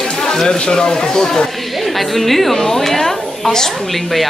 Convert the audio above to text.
Nee, dat is een oude kantoorpot. Hij doet nu een mooie afspoeling bij jou.